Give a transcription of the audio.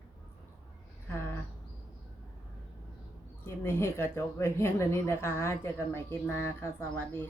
ค่ะ คลิปนี้ก็จบไปเพียงเท่านี้นะคะ เจอกันใหม่คลิปหน้าค่ะ สวัสดี